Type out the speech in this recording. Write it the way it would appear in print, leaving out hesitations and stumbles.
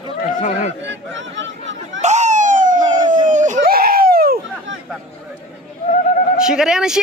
Shi ka riang shi.